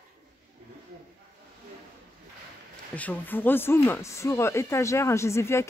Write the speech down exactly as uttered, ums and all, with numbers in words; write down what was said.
Je vous rezoome sur étagère, hein, je les ai vus à